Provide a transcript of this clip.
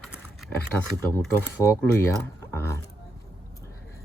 একটা ছোটো মোটো ফর্ক লইয়া আর।